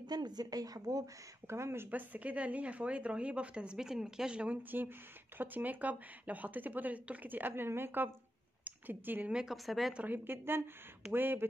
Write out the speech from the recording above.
بتزيل اي حبوب. وكمان مش بس كده، ليها فوائد رهيبة في تثبيت المكياج. لو انتي بتحطي ميك اب، لو حطيتي بودره التلك دي قبل الميك اب تدي للميك اب ثبات رهيب جدا.